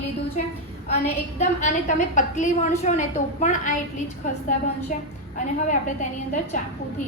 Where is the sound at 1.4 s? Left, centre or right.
Left.